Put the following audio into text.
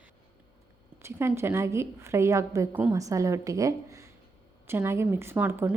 Chicken ಚೆನ್ನಾಗಿ fry ಆಗಬೇಕು ಮಸಾಲೆ ಒಟ್ಟಿಗೆ. ಚೆನ್ನಾಗಿ ಮಿಕ್ಸ್ ಮಾಡಿಕೊಂಡು.